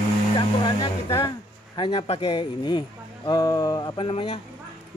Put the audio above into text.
Campurannya kita hanya pakai ini, apa namanya?